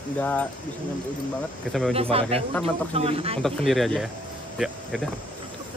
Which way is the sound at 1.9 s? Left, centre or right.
Centre.